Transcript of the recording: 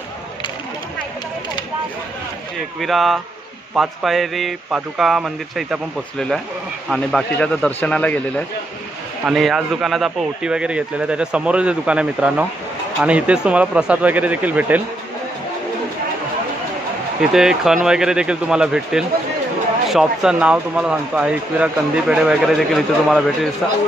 एकविरा पाच पायरी पादुका मंदिरच्या इथं आपण पोचलेलो आहे आणि बाकीच्या आता दर्शनाला गेलेले आहेत. आणि याच दुकानात आपण ओटी वगैरे घेतलेलं आहे, त्याच्या समोरच हे दुकान आहे मित्रांनो. आणि इथेच तुम्हाला प्रसाद वगैरे देखील भेटेल. इथे खण वगैरे देखील तुम्हाला भेटतील. शॉपचं नाव तुम्हाला सांगतो आहे एकविरा कंदी पेढे वगैरे देखील इथे तुम्हाला भेटेल.